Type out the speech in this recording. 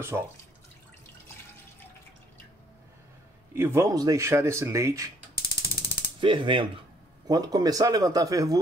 Pessoal. E vamos deixar esse leite fervendo. Quando começar a levantar fervura,